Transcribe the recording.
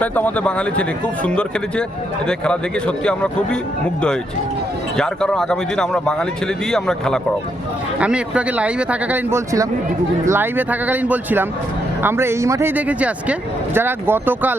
তাই তো আমাদের বাঙালি ছেলে খুব সুন্দর খেলেছে, এদের খেলা দেখে সত্যি আমরা খুবই মুগ্ধ হয়েছি, যার কারণ আগামী দিন আমরা বাঙালি ছেলে দিয়ে আমরা খেলা করাবো। আমি একটু আগে লাইভে থাকাকালীন বলছিলাম, আমরা এই মাঠেই দেখেছি আজকে যারা গতকাল।